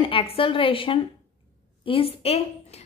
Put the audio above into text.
Acceleration is a.